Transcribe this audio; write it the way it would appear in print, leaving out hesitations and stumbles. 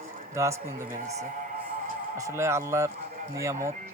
গাছ পর্যন্ত বেরোচ্ছে। আসলে আল্লাহর নিয়ামত।